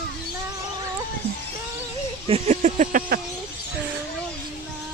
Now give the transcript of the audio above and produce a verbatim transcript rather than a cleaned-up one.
Na. Tulog na.